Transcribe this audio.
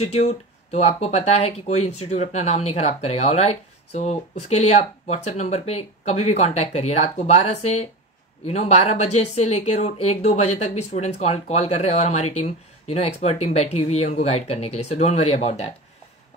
Institute, तो आपको पता है कि कोई इंस्टीट्यूट अपना नाम नहीं खराब करेगा। ऑलराइट, सो उसके लिए आप व्हाट्सएप नंबर पे कभी भी कांटेक्ट करिए। रात को 12 से 12 बजे से लेकर 1-2 बजे तक भी स्टूडेंट्स कॉल कर रहे हैं और हमारी team expert team बैठी हुई है उनको गाइड करने के लिए। So don't worry about that.